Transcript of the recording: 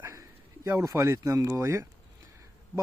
Yavru faaliyetinden dolayı.